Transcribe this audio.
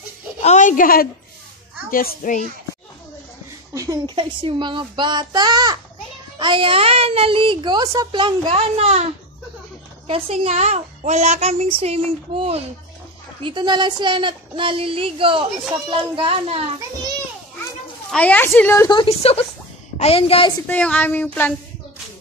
Oh my God. Just wait. Ayan guys, yung mga bata. Ayan, naligo sa planggana. Kasi nga, wala kaming swimming pool. Dito na lang sila naliligo sa planggana. Ayan, si Lolo Jesus. Ayan guys, ito yung aming plant.